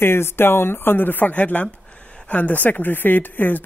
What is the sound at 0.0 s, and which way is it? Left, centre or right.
Speech, left.